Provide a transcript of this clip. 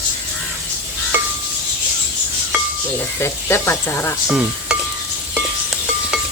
നല്ല സെറ്റപ്പ് അച്ചാറാ.